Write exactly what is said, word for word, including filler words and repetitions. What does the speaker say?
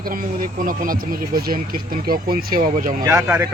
कार्यक्रमामध्ये कोणाकोणाचं म्हणजे भजन, कीर्तन किंवा कोण सेवा बजावणार आहे? या कार्यक्रम.